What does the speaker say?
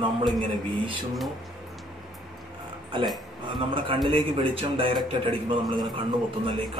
നമ്മളിങ്ങനെ വീശുന്നു അല്ലേ? നമ്മുടെ കണ്ണിലേക്ക് വെളിച്ചം ഡയറക്റ്റായിട്ട് അടിക്കുമ്പോൾ നമ്മളിങ്ങനെ കണ്ണ് പൊത്തുന്നു, അല്ലെങ്കിൽ.